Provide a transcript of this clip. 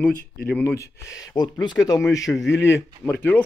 Или мнуть. Вот, плюс к этому мы еще ввели маркировку.